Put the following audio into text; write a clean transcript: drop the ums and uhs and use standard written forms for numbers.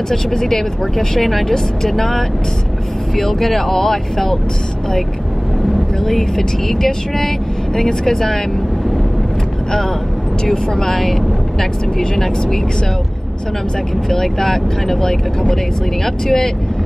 Such a busy day with work yesterday and I just did not feel good at all. I felt like really fatigued yesterday. I think it's because I'm due for my next infusion next week, so sometimes I can feel like that kind of like a couple days leading up to it.